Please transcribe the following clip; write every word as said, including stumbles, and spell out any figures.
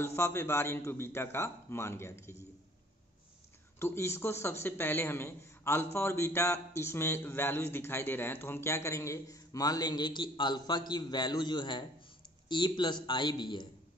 Alpha पे bar into beta का मान ज्ञात कीजिए। तो इसको सबसे पहले हमें अल्फा और बीटा इसमें वैल्यूज दिखाई दे रहे हैं, तो हम क्या करेंगे, मान लेंगे कि अल्फा की वैल्यू जो है ए प्लस आई बी है।